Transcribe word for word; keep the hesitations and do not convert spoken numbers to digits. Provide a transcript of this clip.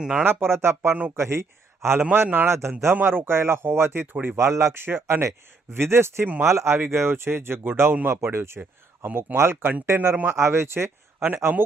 નાણાં પરત આપવાનું કહી હાલમાં નાણાં ધંધામાં રોકાયેલા હોવાથી થોડી વાર લાગશે અને વિદેશથી માલ આવી ગયો છે, જે ગોડાઉનમાં પડ્યો છે. અમુક માલ કન્ટેનરમાં આવે છે અને અમુક.